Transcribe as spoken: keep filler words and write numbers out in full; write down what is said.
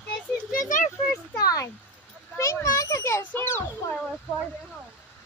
This is just our first time. We gone to the Hero Square before.